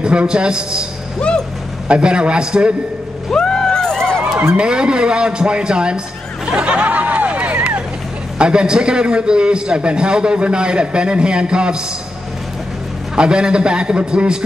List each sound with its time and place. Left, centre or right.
0.0 s a man's voice: centre
1.2 s speech: centre
1.9 s a man's voice: centre
3.3 s vehicle: centre
4.6 s a man's voice: centre
6.5 s a sound: right
8.4 s a man's voice: centre
13.1 s a man's voice: centre